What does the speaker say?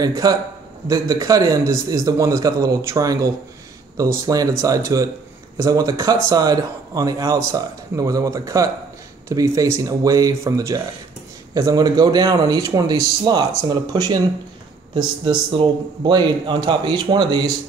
And cut, the cut end is the one that's got the little triangle, the little slanted side to it, because I want the cut side on the outside. In other words, I want the cut to be facing away from the jack. As I'm going to go down on each one of these slots, I'm going to push in this little blade on top of each one of these.